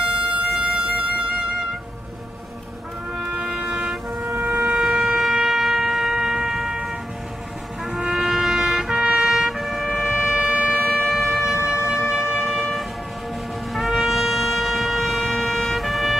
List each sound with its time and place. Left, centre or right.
0.3 s music: right
3.3 s music: right
4.4 s shofar: right
4.7 s shofar: centre
5.0 s shofar: centre
7.8 s trumpet: centre
9.1 s emergency vehicle: centre
10.0 s shofar: right
11.1 s shofar: centre
11.5 s shofar: centre
13.7 s brass instrument: centre